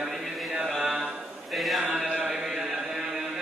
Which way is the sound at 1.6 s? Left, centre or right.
Centre.